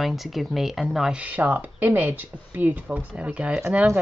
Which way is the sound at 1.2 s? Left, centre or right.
Centre.